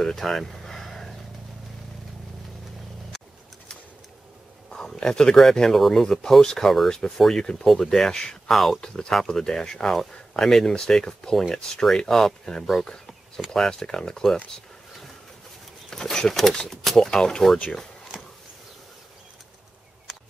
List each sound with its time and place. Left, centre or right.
0.0 s a sound: centre
4.6 s speech: centre
15.9 s speech: centre
17.1 s speech: centre